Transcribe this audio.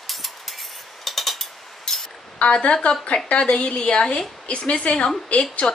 आधा कप खट्टा दही लिया है, इसमें से हम 1/4।